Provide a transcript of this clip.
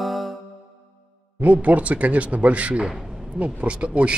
Ну, порции, конечно, большие. Ну, просто очень.